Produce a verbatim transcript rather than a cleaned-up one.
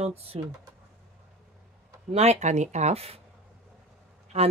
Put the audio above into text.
To nine and a half. And.